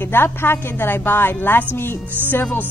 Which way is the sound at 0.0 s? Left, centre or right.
Left.